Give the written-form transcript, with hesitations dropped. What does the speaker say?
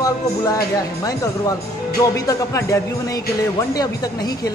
को बुलाया गया है। मयंक अग्रवाल जो अभी तक अपना डेब्यू नहीं खेले, वनडे अभी तक नहीं खेले।